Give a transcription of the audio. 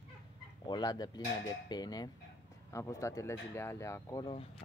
O ladă plină de pene. Am pus toate lăzile alea acolo.